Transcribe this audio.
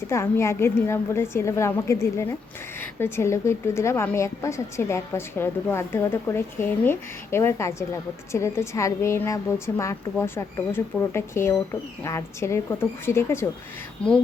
তো আমি আগে নিলাম বলে ছেলে বলে আমাকে দিলে না, তো ছেলেকে একটু দিলাম, আমি এক পাশ আর ছেলে এক পাশ খেলো, দুটো অর্ধেক অর্ধেক করে খেয়ে নিয়ে এবার কাজে লাগবো। তো ছেলে তো ছাড়বেই না, বলছে মা একটু বসো একটু বসো, পুরোটা খেয়ে ওঠো। আর ছেলের কত খুশি দেখেছো, মুখ।